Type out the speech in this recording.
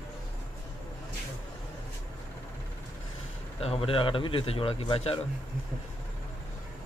دا خو به ډېره غټه ویډیو ته جوړه کړي باچا.